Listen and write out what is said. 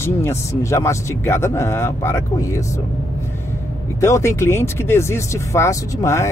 Assim, já mastigada. Não, para com isso. Então tem cliente que desiste fácil demais.